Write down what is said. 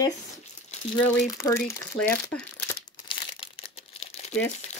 This really pretty clip. This